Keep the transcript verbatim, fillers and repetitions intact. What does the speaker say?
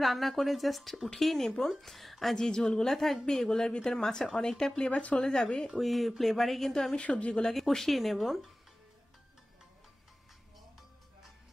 রান্না করে জাস্ট উঠিয়ে নেব। আর যে ঝোলগুলো থাকবে এগুলোর ভিতরে মাছের অনেকটা ফ্লেভার চলে যাবে, ওই ফ্লেভারে কিন্তু আমি সবজিগুলোকে কষিয়ে নেব।